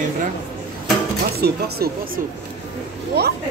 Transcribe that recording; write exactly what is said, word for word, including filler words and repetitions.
Passo, passo, passo. What?